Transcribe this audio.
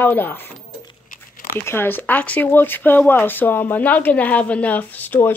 Out of, because actually works pretty well, so I'm not gonna have enough storage.